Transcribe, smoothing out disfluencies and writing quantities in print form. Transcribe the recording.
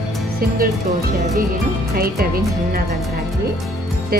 Single crochet avi gino height avi nanna gantra.